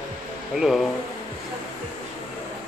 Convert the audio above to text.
Hallo.